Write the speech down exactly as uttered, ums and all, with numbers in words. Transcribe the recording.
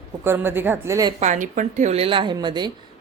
कुकरमध्ये घातलेलं आहे, पाणी पण ठेवलेलं आहे मध्ये.